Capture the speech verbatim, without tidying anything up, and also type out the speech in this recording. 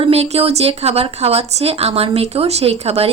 মেয়েকেও যে খাবার খাওয়াচ্ছে, আমার মেয়েকেও সেই খাবারই।